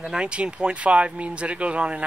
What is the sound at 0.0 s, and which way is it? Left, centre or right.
Speech, centre.